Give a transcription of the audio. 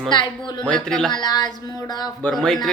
काय बोलू नका. मैत्रीला. मला आज मूड ऑफ. बरं, मैत्री.